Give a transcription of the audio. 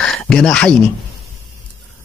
جناحين.